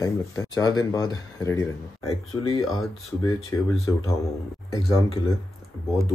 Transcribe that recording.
Time लगता है। 4 दिन बाद रेडी रहना। एक्चुअली आज सुबह 6 बजे से उठा हुआ हूँ एग्जाम के लिए। बहुत।